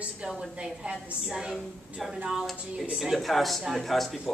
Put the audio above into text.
Ago, would they have had the same terminology and same In the past, people